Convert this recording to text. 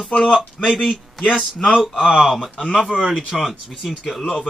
Follow up, maybe? Yes, no? Oh, another early chance. We seem to get a lot of